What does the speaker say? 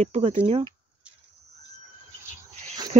예쁘거든요.